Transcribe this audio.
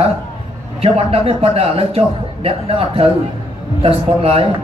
ខ្ញុំអត់ដឹងទេប៉ុន្តែឥឡូវចុះអ្នកអត់ត្រូវតែ Spotlight។